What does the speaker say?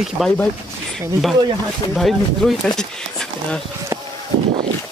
भाई भाई भाई भाई निकलो यहाँ से यार।